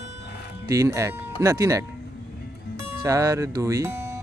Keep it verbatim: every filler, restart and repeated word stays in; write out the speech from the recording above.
তিন এক, না তিন এক চার দুই।